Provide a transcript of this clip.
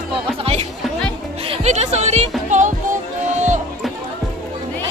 Po ako sa kanya. Ay, wait lang, sorry. Po.